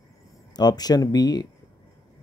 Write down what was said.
Option B.